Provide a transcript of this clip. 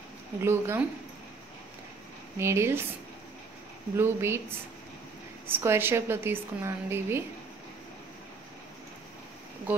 Glue gum, needles, blue beads, square షేప్లో తీసుకున్నాను అండి ఇవి.